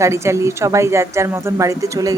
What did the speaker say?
গাড়ি চালিয়ে সবাই যার যার মতন বাড়িতে চলে।